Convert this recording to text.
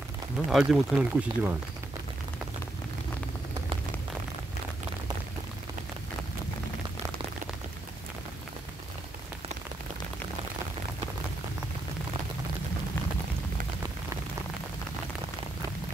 알지 못하는 꽃이지만.